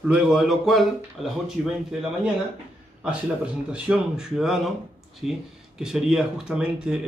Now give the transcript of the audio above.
Luego de lo cual, a las 8:20 de la mañana, hace la presentación un ciudadano, ¿sí?, que sería justamente